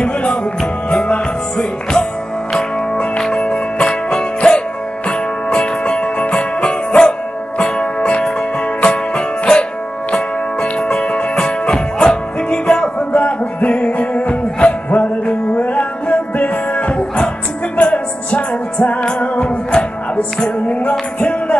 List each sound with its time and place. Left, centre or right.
0.0 s music: left
3.0 s music: centre